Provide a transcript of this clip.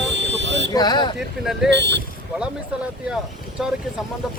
Supreme ಕೋರ್ಟ್ನ ತೀರ್ಪಿನಲ್ಲಿ ಒಳ ಮೀಸಲಾತಿಯ ವಿಚಾರಕ್ಕೆ ಸಂಬಂಧಪಟ್ಟ.